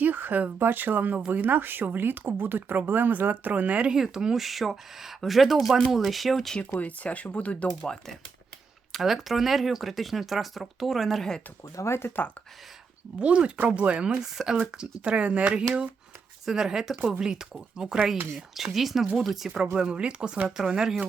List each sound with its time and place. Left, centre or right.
0.0 s speech: right
3.9 s speech: centre
4.4 s speech: centre
6.7 s speech: left
7.8 s speech: centre
8.9 s speech: centre
11.8 s speech: left
13.1 s speech: right
14.1 s speech: centre
16.5 s speech: centre
19.7 s speech: centre